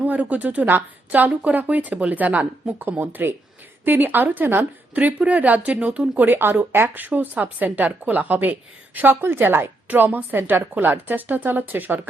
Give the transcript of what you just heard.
আরোগ্য যোজনা চালু করা হয়েছে বলে জানান মুখ্যমন্ত্রী। তিনি আরও জানান, ত্রিপুরা রাজ্যে নতুন করে আরও 100 সাব সেন্টার খোলা হবে। সকল জেলায় ট্রমা সেন্টার খোলার চেষ্টা চালাচ্ছে সরকার।